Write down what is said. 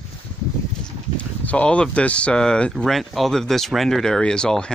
So all of this rendered area is all